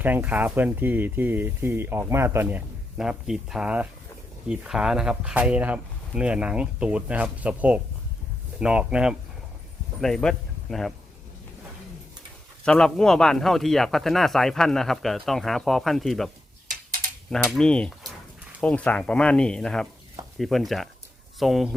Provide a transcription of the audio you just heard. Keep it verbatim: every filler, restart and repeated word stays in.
แข้งขาเพื่อนที่ที่ที่ออกมาตอนเนี้ยนะครับกีบขา กีบขานะครับไข่นะครับ เนื้อหนังตูดนะครับสะโพก นอกนะครับ ได้เบิดนะครับ สำหรับงัวบ้านเฮาที่อยากพัฒนาสายพันธุ์นะครับ ก็ต้องหาพอพันธุ์ที่แบบ นะครับ มี โครงสร้างประมาณนี้นะครับ ที่เพิ่นจะ ทรง